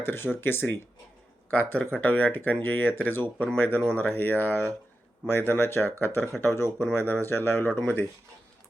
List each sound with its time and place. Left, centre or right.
0.0 s speech: left
3.3 s speech: centre
3.9 s speech: left
7.7 s speech: left